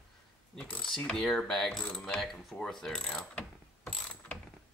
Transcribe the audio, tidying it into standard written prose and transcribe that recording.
You can see the airbag moving back and forth there now.